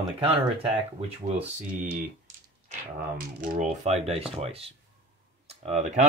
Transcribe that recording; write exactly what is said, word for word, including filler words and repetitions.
On the counterattack, which we'll see, um, we'll roll five dice twice. Uh, the counter.